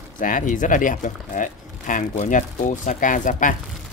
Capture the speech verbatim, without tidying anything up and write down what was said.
Giá thì rất là đẹp rồi. Đấy, hàng của Nhật, Osaka, Japan.